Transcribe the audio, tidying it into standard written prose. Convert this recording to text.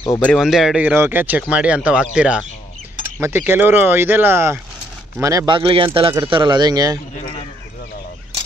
ಓ, ಬರೀ ಒಂದೇ ಎರಡು ಇರೋಕೆ ಚೆಕ್ ಮಾಡಿ ಅಂತ ಹಾಕ್ತೀರಾ? ಮತ್ತು ಕೆಲವರು ಇದೆಲ್ಲ ಮನೆ ಬಾಗಿಲಿಗೆ ಅಂತೆಲ್ಲ ಕಟ್ತಾರಲ್ಲ, ಅದೇಂಗೆ?